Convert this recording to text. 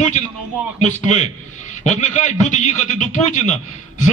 Путіна на умовах Москви. От нехай буде їхати до Путіна.